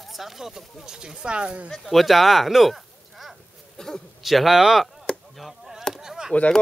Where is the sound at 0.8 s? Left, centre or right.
Right.